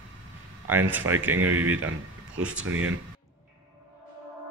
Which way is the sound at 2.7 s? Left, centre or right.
Right.